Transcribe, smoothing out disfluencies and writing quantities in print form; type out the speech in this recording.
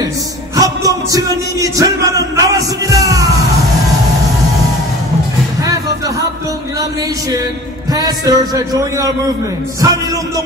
합동 측은 이미 절반은 나왔습니다. Half of the Hapdong denomination pastors are joining our movement. 3.1운동.